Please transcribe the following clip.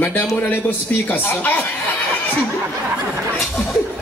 Madam Honorable Speaker, sir.